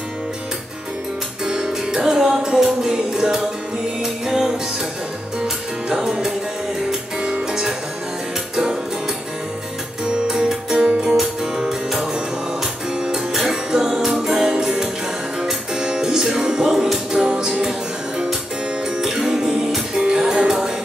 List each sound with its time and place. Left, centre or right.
1.4 s music: centre
5.9 s music: centre
10.0 s music: centre
13.0 s music: centre
18.9 s music: centre